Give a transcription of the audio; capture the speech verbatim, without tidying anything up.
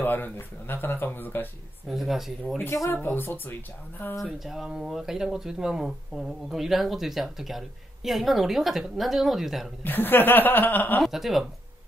はあるんですけど、なかなか難しいですね。難しい。でも俺基本やっぱ嘘ついちゃうな。ついちゃうわ。もうなんかいらんこと言うてまうもん。僕もいらんこと言っちゃう時ある。いや、今の俺よかったよ。なんでそんなこと言うたんやろみたいな。例えば。